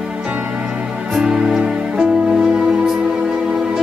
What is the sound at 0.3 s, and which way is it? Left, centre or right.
Music, right.